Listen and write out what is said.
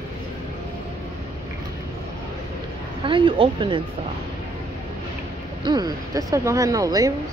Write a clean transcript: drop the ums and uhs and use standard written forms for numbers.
How are you opening stuff? This stuff don't have no labels.